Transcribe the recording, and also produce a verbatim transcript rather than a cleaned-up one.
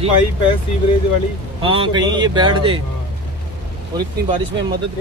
Pipe है sewerage वाली। हाँ, कहीं ये बैठ जाए। और इतनी बारिश में मदद।